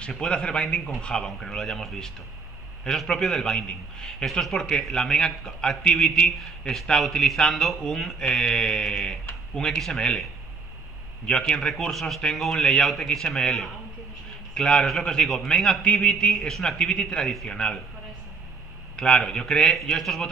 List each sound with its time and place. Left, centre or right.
0.1 s a man's voice: centre
11.2 s a man's voice: centre
18.9 s a man's voice: centre